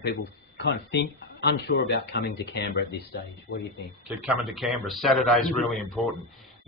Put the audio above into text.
People kind of think, unsure about coming to Canberra at this stage. What do you think? Keep coming to Canberra. Saturday's really important.